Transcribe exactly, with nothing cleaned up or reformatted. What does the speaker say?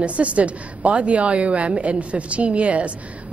Assisted by the I O M in fifteen years.